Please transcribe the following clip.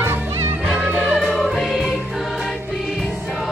Never knew we could be so.